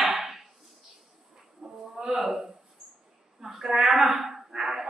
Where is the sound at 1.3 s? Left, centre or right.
Centre.